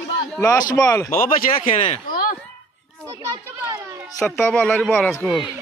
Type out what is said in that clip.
Last ball. बाबा, बच्चे रक्खे ने। 7 बालां च 12 स्कोर।